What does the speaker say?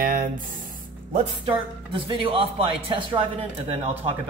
And let's start this video off by test driving it, and then I'll talk about